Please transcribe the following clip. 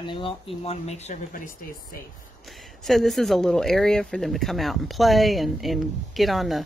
And you want to make sure everybody stays safe. So this is a little area for them to come out and play and get on the